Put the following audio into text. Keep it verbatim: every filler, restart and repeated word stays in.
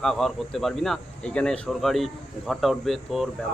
ঘর করতে পারবি না, এখানে সরকারি ঘরটা উঠবে তোর।